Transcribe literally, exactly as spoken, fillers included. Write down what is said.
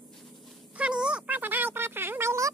แค่นี้ก็จะได้กระถางใบเล็ก